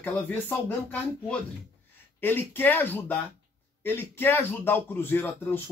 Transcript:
Aquela vez salgando carne podre. Ele quer ajudar o Cruzeiro a transformar.